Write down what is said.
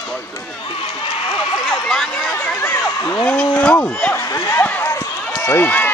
Ooh. Safe.